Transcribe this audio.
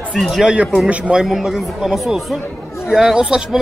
CGI yapılmış maymunların zıplaması olsun. Yani o saçmalık.